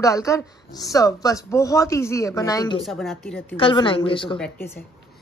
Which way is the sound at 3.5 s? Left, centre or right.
Left.